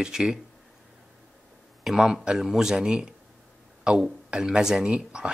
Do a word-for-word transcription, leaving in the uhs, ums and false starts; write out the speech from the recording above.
Ki, İmam Əl-Muzəni əv Əl-Məzəni.